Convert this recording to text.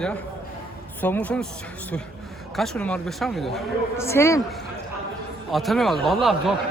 Ya. Son kaç golüm vardı? 5 tane miydi? Senin. Atamıyorum abi. Vallahi zor.